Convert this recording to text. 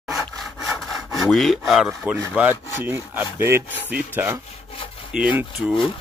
We are converting a bed sitter into